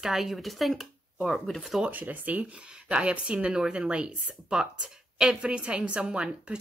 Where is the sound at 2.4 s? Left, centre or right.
Right.